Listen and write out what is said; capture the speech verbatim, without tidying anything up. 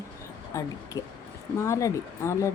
അടിക്കുക. നാലടി നാലടി.